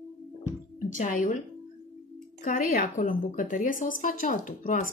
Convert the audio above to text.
Ceaiul care e acolo în bucătărie sau îți faci altul proaspăt.